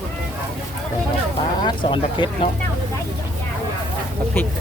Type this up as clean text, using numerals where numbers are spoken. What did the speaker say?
ป๊าด สอนบักเผ็ดเนาะ บักพริก